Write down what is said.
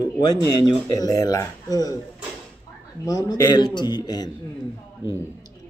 Wanyenyo e lela. Mano LTN.